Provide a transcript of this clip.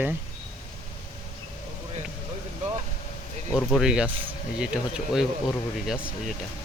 ওরবরি গাছ, এই যেটা হচ্ছে ওই ওরবরি গাছ, এই যেটা।